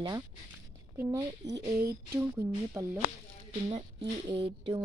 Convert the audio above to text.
പിന്നെ ഈ ഏറ്റവും കുഞ്ഞു പല്ലും പിന്നെ ഈ ഏറ്റവും.